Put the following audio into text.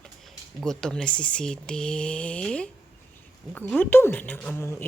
Gutom na si Sidi. Gutom na ng among.